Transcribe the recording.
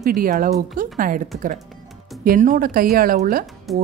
பிடி அளவுக்கு நான் எடுத்துக்கிறேன். என்னோடய கையளவில்.